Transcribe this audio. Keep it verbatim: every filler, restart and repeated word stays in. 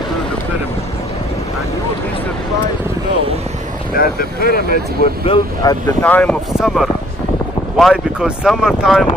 Build the pyramids. And you will be surprised to know that the pyramids were built at the time of summer. Why? Because summertime.